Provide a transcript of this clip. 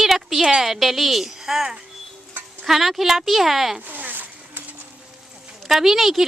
रखती है डेली? हाँ। खाना खिलाती है? कभी नहीं खिला।